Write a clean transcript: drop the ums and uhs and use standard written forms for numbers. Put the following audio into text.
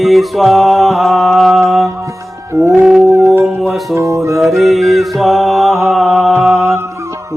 स्वाहा। ॐ वसुधरे स्वाहा।